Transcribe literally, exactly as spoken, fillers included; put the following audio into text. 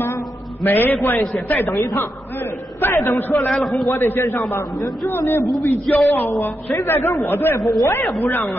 吗？没关系，再等一趟。嗯，再等车来了，我得先上吧。你这你也不必骄傲啊。谁再跟我对付，我也不让啊。